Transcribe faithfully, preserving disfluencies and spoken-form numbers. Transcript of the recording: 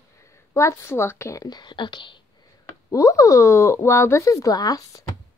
Let's look in. Okay. Ooh, well, this is glass.